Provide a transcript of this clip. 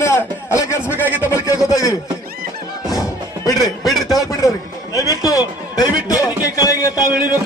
ಅಲಂಕರಿಸಬೇಕಾಗಿ ತಮ್ಮಲ್ಲಿ ಕೇಳ್ಕೊತಾ ಇದೀವಿ. ಬಿಡ್ರಿ ಬಿಡ್ರಿ, ತೆಳಗ್ ಬಿಡ್ರಿ ಅವ್ರಿಗೆ. ದಯವಿಟ್ಟು. ದಯವಿಟ್ಟು. ವೇದಿಕೆ ಕೆಳಗೆ ತಾವು ಇಳಿಬೇಕು.